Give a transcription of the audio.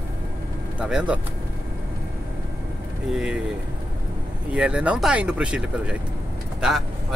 Tá vendo? E ele não tá indo pro Chile pelo jeito, tá?